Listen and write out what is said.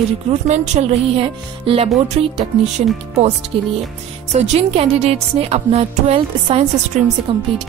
Recruitment चल रही है लेबोरेटरी टेक्नीशियन की पोस्ट के लिए। सो जिन कैंडिडेट्स ने अपना 12th science stream से कंप्लीट